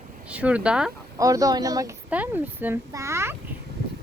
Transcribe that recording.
Şurada. Orada oynamak ister misin? Bak.